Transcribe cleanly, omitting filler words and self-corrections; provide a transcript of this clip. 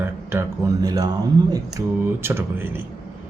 একটা কোণ নিলাম, একটু ছোট করেই নিই।